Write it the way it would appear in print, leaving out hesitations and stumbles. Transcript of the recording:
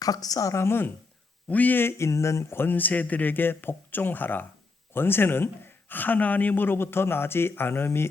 각 사람은 위에 있는 권세들에게 복종하라. 권세는 하나님으로부터 나지 않음이